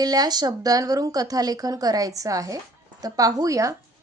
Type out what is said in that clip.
शब्दांवरून कथालेखन करायचं आहे. तर पाहूया.